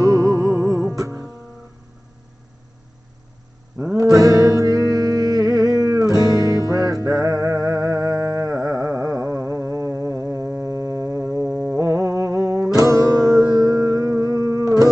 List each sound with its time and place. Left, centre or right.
0.0 s music: right
3.9 s music: right
11.7 s music: right